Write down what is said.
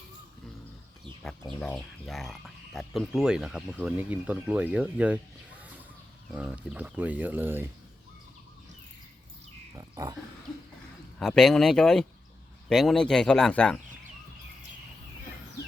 ที่พักของเราอย่าตัดต้นกล้วยนะครับ เมื่อคืนนี้กินต้นกล้วยเยอะเลย กินต้นกล้วยเยอะเลย อ่ะ หาแปลงมาไหนจอย แปลงมาไหนใจเขาล่างสร้าง